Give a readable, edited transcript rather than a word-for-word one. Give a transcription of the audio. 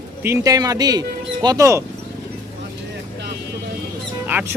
তিনটাই মাদি। কত? 800।